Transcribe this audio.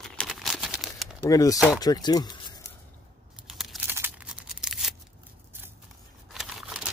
We're going to do the salt trick too.